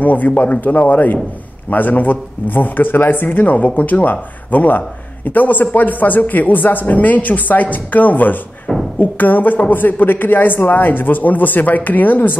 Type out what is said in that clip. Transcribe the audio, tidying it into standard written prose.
Vão ouvir o barulho toda hora aí. Mas eu não vou cancelar esse vídeo não, vou continuar. Vamos lá. Então você pode fazer o quê? Usar simplesmente o site Canvas. O Canvas para você poder criar slides, onde você vai criando.